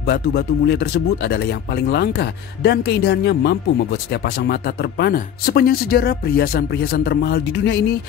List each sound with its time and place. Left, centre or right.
0.0 s speech: left